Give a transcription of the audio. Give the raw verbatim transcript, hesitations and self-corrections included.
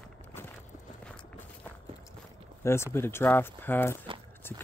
There's a bit of draft path to